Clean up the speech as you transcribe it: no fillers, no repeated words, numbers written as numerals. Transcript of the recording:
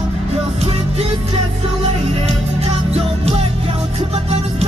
Your sweet desolated. 또 blackout.